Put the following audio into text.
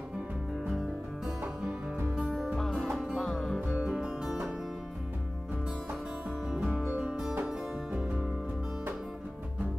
パンパン。